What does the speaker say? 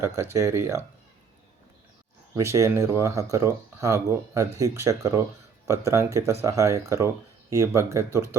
ಕಚೇರಿಯ ವಿಷಯ ನಿರ್ವಾಹಕರು ಹಾಗೂ ಅಧೀಕ್ಷಕರು, ಪತ್ರಾಂಕಿತ ಸಹಾಯಕರು ಈ ಬಗ್ಗೆ ತುರ್ತು.